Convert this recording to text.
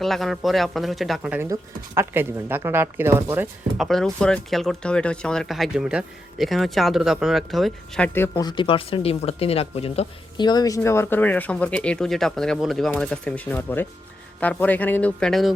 লাগানোর পরে আপনাদের হচ্ছে ঢাকনাটা কিন্তু আটকাই দিবেন। ঢাকনাটা আটকে দেওয়ার পরে আপনাদের উপরে খেয়াল করতে হবে, এটা হচ্ছে আমাদের একটা হাইগ্রোমিটার। এখানে হচ্ছে আর্দ্রতা আপনারা রাখতে হবে 60 থেকে 65% ডিম ফোটার 3 দিন আগ পর্যন্ত। কীভাবে মেশিন ব্যবহার করবেন এটা সম্পর্কে A to Z আপনাদেরকে বলে দিব আমাদের কাছ থেকে মেশিন নেওয়ার পরে। তারপরে এখানে কিন্তু ফ্যানটা কিন্তু